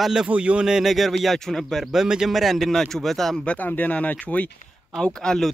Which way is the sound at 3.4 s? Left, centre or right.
Left.